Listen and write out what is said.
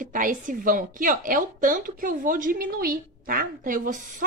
Que tá esse vão aqui, ó, é o tanto que eu vou diminuir, tá? Então, eu vou só